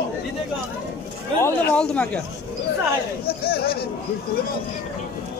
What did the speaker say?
Oldim, oldim aka.